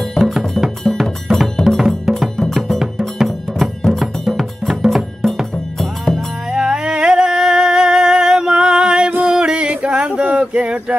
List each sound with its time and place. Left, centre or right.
0.2 s music: centre
6.5 s a sound: centre
9.3 s male singing: centre